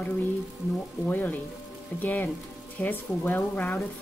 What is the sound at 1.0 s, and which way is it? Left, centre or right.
Speech, left.